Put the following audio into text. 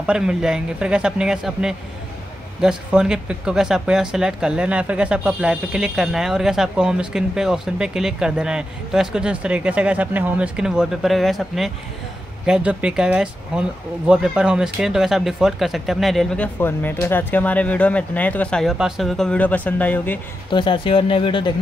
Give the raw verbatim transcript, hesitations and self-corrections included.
पर मिल जाएंगे। फिर गैस अपने गैस अपने गैस फ़ोन के पिक को गैस आपको यहाँ सेलेक्ट कर लेना है। फिर गैस आपको अप्लाई पे क्लिक करना है और गैस आपको होम स्क्रीन पे ऑप्शन पे क्लिक कर देना है। तो गैस कुछ इस तरीके से गैस अपने home screen wallpaper gas अपने गैस जो पिक है guys home wallpaper home screen तो गैस आप डिफॉल्ट कर सकते हैं अपने रियलमी के फ़ोन में। तो गैस आज के हमारे वीडियो में इतना ही। तो gas I hope आप सभी को वीडियो पसंद आई होगी। तो गैस ऐसी और नए वीडियो देखने।